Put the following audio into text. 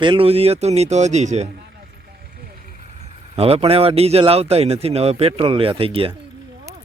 પેલું જે હતું ને ઈ તો હજી છે. હવે પણ એવા ડીઝલ આવતાય નથી ને, હવે પેટ્રોલ થઈ ગયા.